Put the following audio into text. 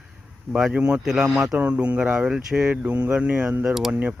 બાજુમાં તેલા માતાનો ડુંગર આવેલ છે. ડુંગરની અંદર વન્ય.